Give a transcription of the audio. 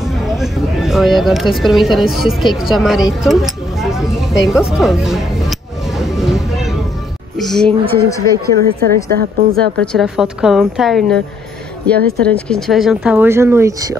Olha, agora tô experimentando esse cheesecake de amaretto. Bem gostoso. Gente, a gente veio aqui no restaurante da Rapunzel pra tirar foto com a lanterna. E é o restaurante que a gente vai jantar hoje à noite.